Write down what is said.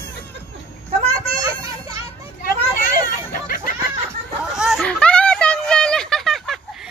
Kamatis! Kamatis! Ah, tanggal!